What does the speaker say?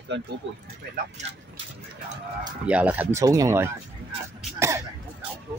Kênh của Bùi Hải Vlog nha. Giờ là Thịnh xuống nha mọi người.